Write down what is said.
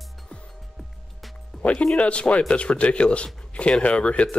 Why can you not swipe? That's ridiculous. You can, however, hit the